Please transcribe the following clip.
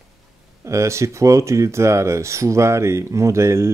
Si può utilizzare su vari modelli.